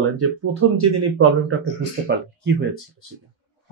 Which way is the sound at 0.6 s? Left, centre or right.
Right.